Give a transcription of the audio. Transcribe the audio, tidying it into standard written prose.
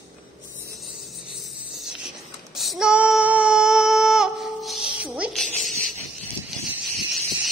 Snow. Switch.